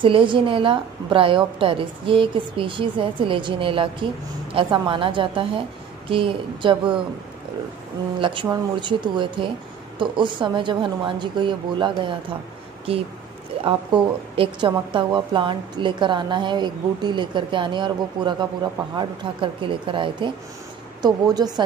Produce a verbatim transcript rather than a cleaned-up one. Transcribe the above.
Selaginella ब्रायोप्टेरिस, ये एक species है सिलेजिनेला की। ऐसा माना जाता है कि जब लक्ष्मण मूर्छित हुए थे तो उस समय जब हनुमान जी को ये बोला गया था कि आपको एक चमकता हुआ प्लांट लेकर आना है, एक बूटी लेकर के आनी है, और वो पूरा का पूरा पहाड़ उठा करके लेकर आए थे, तो वो जो।